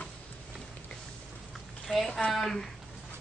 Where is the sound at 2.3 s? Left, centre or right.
Centre.